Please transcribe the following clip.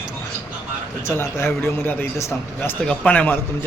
तर चला, आता ह्या व्हिडिओमध्ये आता इथेच थांबतो. जास्त गप्पा नाही मारत तुमच्या.